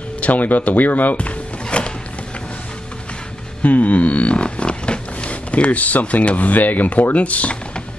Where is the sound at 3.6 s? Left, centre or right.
Left.